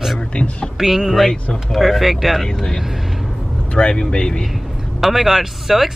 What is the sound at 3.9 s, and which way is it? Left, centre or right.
Speech, left.